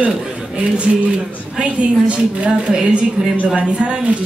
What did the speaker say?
LG 화이팅 하시고요. 또 LG 그램도 많이 사랑해 주시고.